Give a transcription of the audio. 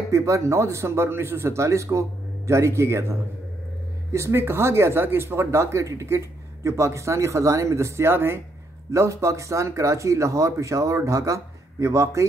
Paper 9 दिसंबर 1947 को जारी किया गया था। इसमें कहा गया था कि इस वक्त डाक के टिकट जो पाकिस्तानी ख़जाने में दस्तयाब हैं, लफ्ज़ पाकिस्तान कराची, लाहौर, पेशावर और ढाका में वाक़ई।